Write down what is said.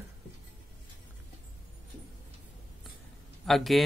Again.